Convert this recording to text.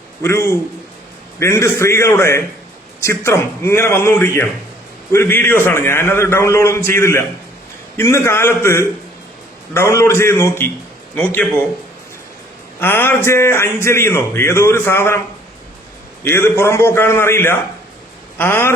ഒരു രണ്ട് സ്ത്രീകളുടെ ചിത്രം ഇങ്ങനെ വന്നുകൊണ്ടിരിക്കുകയാണ്. ഒരു വീഡിയോസാണ്. ഞാനത് ഡൗൺലോഡൊന്നും ചെയ്തില്ല. ഇന്ന് കാലത്ത് ഡൗൺലോഡ് ചെയ്ത് നോക്കിയപ്പോ RJ Anjali എന്നോ ഏതോ ഒരു സാധനം, ഏത് പുറമ്പോക്കാണെന്ന് അറിയില്ല,